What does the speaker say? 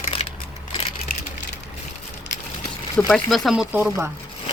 Supers ba sa motor ba?